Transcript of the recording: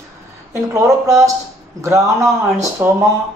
In chloroplast, grana and stroma